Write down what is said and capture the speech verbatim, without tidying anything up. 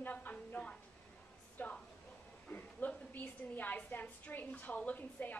Enough, I'm not. Stop. Look the beast in the eye, stand straight and tall, look and say,